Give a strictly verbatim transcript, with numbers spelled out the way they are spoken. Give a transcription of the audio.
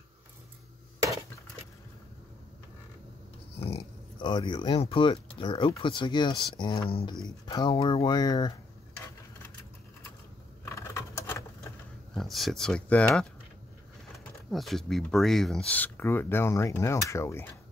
The audio input, or outputs, I guess, and the power wire. That sits like that. Let's just be brave and screw it down right now, shall we?